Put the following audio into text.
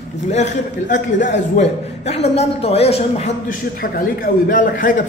وفي الآخر الأكل ده اذواق، إحنا بنعمل توعيه عشان محدش يضحك عليك أو يبيع لك حاجة.